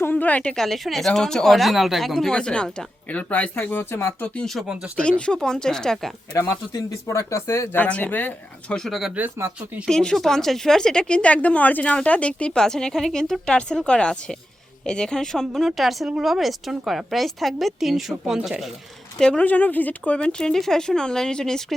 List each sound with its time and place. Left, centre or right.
0.1 s a woman's voice: left
0.5 s a woman's voice: centre
1.5 s a woman's voice: centre
2.3 s a woman's voice: centre
3.7 s speech: left
4.9 s a woman's voice: left
7.1 s speech: left
7.8 s speech: left
8.7 s a woman's voice: centre
19.4 s speech: left
20.5 s a woman's voice: centre